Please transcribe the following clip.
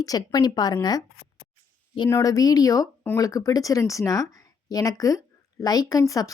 Check பண்ணி பாருங்கள். என்னோடய வீடியோ உங்களுக்கு பிடிச்சிருந்துச்சுன்னா எனக்கு like and subscribe.